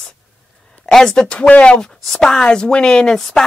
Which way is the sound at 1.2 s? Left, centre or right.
Left.